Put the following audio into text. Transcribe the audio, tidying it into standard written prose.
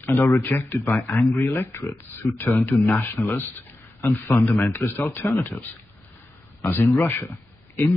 And are rejected by angry electorates who turn to nationalist and fundamentalist alternatives, as in Russia,